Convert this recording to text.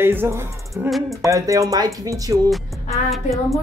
Jason. É, tem o Mike 21. Ah, pelo amor.